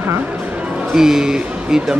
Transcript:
Y también.